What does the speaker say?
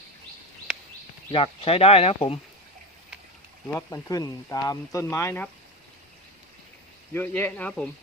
อยากใช้ได้นะครับผม ดูว่ามันขึ้นตามต้นไม้นะครับ เยอะแยะนะครับผม